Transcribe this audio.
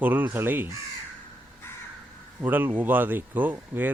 பொருள்களை உடல் உபாதைக்கோ வேறு.